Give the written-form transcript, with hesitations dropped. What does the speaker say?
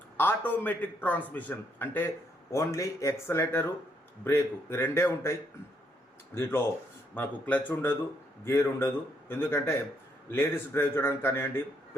Automatic transmission అంటే only accelerator, break ఈ రెండే ఉంటాయి. దీంట్లో మనకు క్లచ్ ఉండదు, గేర్ ఉండదు. ఎందుకంటే లేడీస్ డ్రైవ్ చేయడానికి కానివ్వండి,